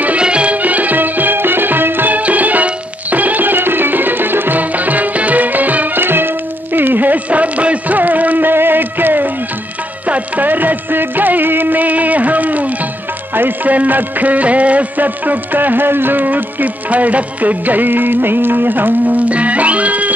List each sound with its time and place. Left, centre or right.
0.2 s music: right
10.0 s music of bollywood: right
13.3 s music: right